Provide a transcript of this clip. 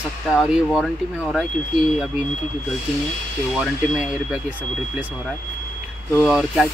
सकता है। और ये वारंटी में हो रहा है क्योंकि अभी इनकी कोई गलती नहीं है, तो वारंटी में एयरबैग ये सब रिप्लेस हो रहा है। तो और क्या।